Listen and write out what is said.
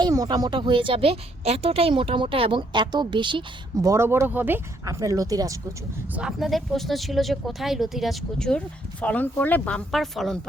মোটা মোটা হয়ে যাবে, এতটাই মোটা মোটা এবং এত বেশি বড় বড় হবে আপনার লতিরাজ কচু। সো আপনাদের প্রশ্ন ছিল যে কোথায় লতিরাজ কচুর ফলন করলে বাম্পার ফলন।